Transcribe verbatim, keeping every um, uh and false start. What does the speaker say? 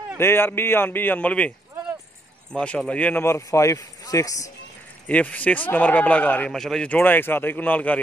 दे यार बी आन बी आन मौलवी माशाल्लाह। ये number five six, ये सिक्स नंबर पे अबलग आ रही है माशाल्लाह। ये जोड़ा एक साथ एक नाल कर।